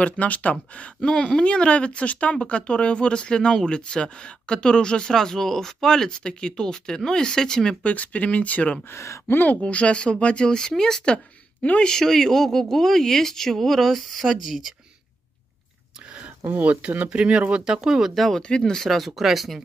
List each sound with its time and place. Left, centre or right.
0.0 s speech: left
1.0 s speech: centre
7.8 s speech: left
8.9 s speech: left
9.3 s speech: left
9.6 s speech: left; by 14.6 s centre
17.1 s speech: right
18.1 s speech: centre